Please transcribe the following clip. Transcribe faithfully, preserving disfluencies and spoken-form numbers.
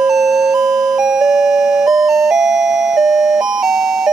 (no speech)